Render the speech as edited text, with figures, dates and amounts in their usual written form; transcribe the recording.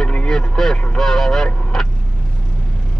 You get the test result, all right?